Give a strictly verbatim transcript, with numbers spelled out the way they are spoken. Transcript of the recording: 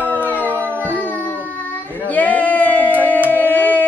¡Yay!